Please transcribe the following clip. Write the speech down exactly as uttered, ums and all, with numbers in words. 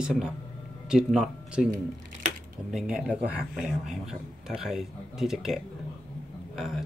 สำหรับยึดน็อตซึ่ง ผมได้แงะแล้วก็หักไปแล้วใช่ไหมครับถ้าใครที่จะแกะ